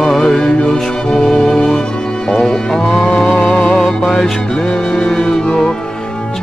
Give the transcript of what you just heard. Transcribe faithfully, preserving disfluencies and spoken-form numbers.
Sejrsråd og arbejdsglæde.